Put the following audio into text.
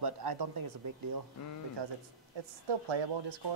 But I don't think it's a big deal because it's still playable, Discord.